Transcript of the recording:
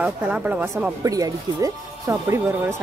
பலாப்பழ வாசம் அப்படி அடிக்குது. ஸோ அப்படி வேறு வேறு.